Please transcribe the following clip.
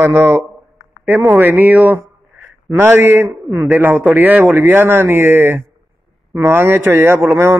Cuando hemos venido, nadie de las autoridades bolivianas ni de nos han hecho llegar por lo menos.